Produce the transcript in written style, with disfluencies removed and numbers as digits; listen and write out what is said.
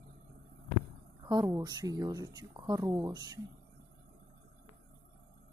Хороший ежичек, хороший.